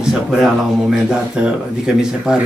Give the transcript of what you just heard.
Mi se părea la un moment dat, adică mi se pare.